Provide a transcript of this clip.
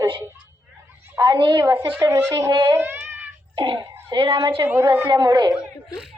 ऋषी आणि वसिष्ठ ऋषी हे श्रीरामाचे गुरु असल्यामुळे.